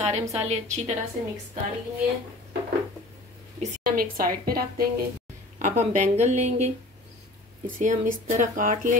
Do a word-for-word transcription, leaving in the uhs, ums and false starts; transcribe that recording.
सारे मसाले अच्छी तरह से मिक्स कर लिए हैं। इसे हम एक साइड पे रख देंगे। अब हम बैंगन लेंगे, इसे हम इस तरह काट लेंगे।